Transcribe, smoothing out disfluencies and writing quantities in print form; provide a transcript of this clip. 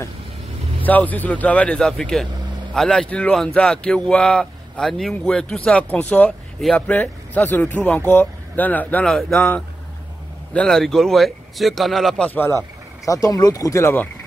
Ça aussi, c'est le travail des Africains. Aller acheter l'eau à Nza, à Kewa, à Ningwe, tout ça consort. Et après, ça se retrouve encore dans la rigole. Vous voyez, ce canal-là passe par là. Ça tombe de l'autre côté là-bas.